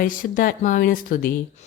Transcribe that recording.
പരിശുദ്ധാത്മാവിനും സ്തുതി.